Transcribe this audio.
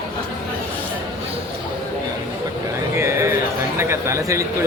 ಹಂಗೆ ಸಣ್ಣಕ ತಲೆ ಸೆಳಿತು.